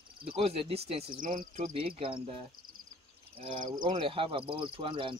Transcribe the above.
Because the distance is not too big and we only have about 200.